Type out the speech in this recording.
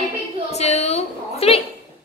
2, 3.